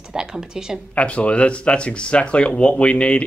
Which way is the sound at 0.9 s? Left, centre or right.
Left.